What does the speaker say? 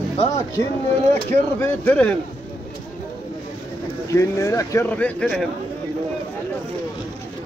كاين هناك 4 درهم، كاين هناك 4 درهم.